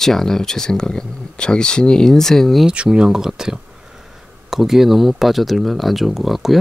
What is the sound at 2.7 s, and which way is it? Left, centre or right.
Speech, centre.